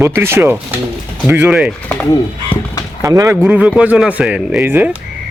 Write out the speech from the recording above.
3200 দুইজনে। আপনারা গ্রুপে কয়জন আছেন? এই যে।